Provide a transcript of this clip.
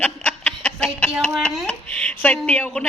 ใส่เตียวหั้น ใส่เตียวคน